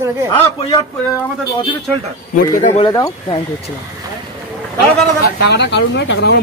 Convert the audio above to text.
হ্যাঁ, আমাদের অধীনের ছেলেটা। মোট কথা বলে দাও, প্র্যাঙ্ক করছিলাম। টাকাটা কারণ নয়, টাকাটা।